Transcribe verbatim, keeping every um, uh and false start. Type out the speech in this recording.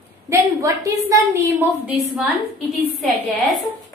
Then what is the name of this one? It is said as